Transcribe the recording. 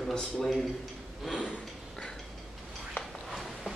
A spleen.